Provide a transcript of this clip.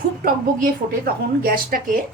খুব টকবগিয়ে ফোটে তখন গ্যাসটাকে।